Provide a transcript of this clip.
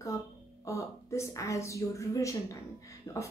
Up this as your revision time. Now, of